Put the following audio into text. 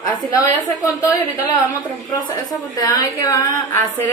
Así la voy a hacer con todo y ahorita le vamos a mostrar un proceso porque ustedes van a ver que van a hacer.